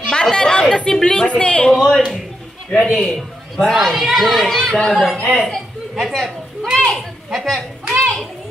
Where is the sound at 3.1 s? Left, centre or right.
Centre.